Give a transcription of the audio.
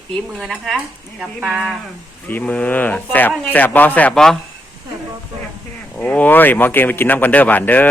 ฝีมือนะคะกับปลา ฝีมือแสบแสบบ่แสบบ่ โอ้ยหมอเก่งไปกินน้ำกันเด้อบานเด้อ